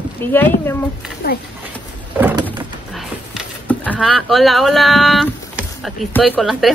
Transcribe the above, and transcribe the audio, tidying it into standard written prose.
Dije ahí, mi amor. Ajá, hola, hola. Aquí estoy con las tres.